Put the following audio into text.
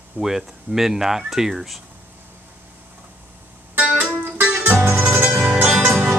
With Midnight Tears.